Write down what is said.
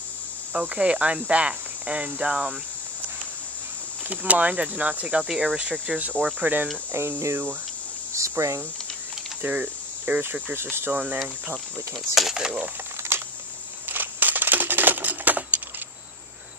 Okay, I'm back, and keep in mind I did not take out the air restrictors or put in a new spring. Their air restrictors are still in there. You probably can't see it very well.